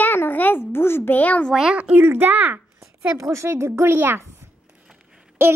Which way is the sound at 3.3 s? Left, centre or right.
Right.